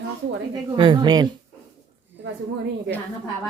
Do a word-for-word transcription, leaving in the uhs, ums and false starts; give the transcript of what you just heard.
เฮาสู้ได้ เออแม่น แต่ว่าซุมื้อนี่แบบ หาพา